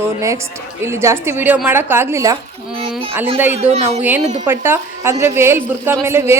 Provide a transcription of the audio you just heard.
Next ಇಲ್ಲಿ ಜಾಸ್ತಿ video ಮಾಡೋಕ್ಕಾಗಲಿಲ್ಲ. ಅಲ್ಲಿಂದ ಇದು ನಾವು ಏನು ದುಪಟ್ಟ ಅಂದರೆ ವೇಲ್, ಬುರ್ಕಾ ಮೇಲೆ ವೇಲ್.